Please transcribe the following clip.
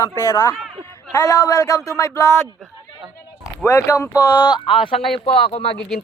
Pera. Hello, welcome to my vlog. Welcome po. Sa ngayon po ako magiging